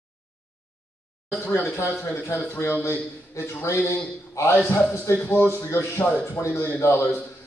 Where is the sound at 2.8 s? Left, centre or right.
Left.